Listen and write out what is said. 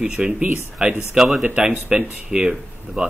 Future in peace. I discovered that time spent here in the